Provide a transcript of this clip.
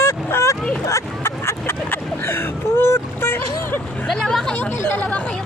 Puta. Dalawa kayo, Kel. Dalawa kayo.